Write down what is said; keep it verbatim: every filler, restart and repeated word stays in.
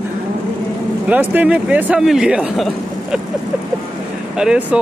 रास्ते में पैसा मिल गया। अरे सो।